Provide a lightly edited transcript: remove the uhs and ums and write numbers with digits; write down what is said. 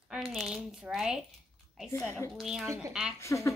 Our names, right? I said we on accident.